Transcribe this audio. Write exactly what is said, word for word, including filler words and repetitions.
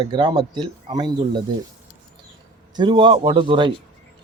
கிராமத்தில் அமைந்துள்ளது. திருவாவடுதுறை.